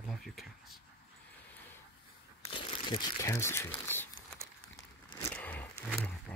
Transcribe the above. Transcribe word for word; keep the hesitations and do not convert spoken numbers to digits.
I love you, cats. Get your Kaz treats.